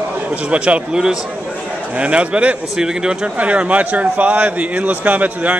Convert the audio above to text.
Which is what shot up the Lootas. And that was about it. We'll see what we can do on turn 5. Here on my turn 5, the endless combat to the Iron.